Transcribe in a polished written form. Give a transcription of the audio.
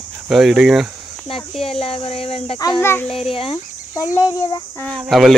ഇവിടെ ഇങ്ങനെ നട്ടിയല്ല കുറേ വെണ്ടക്ക, വെള്ളേരിയ. വെള്ളേരിയതാ. ആ വെള്ള.